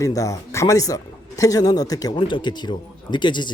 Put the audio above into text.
린다. 가만히 있어. 텐션은 어떻게? 오른쪽 어깨 뒤로. 느껴지지?